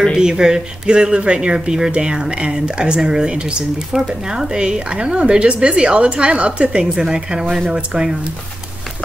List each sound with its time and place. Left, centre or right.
0.2 s speech: centre
6.8 s speech: centre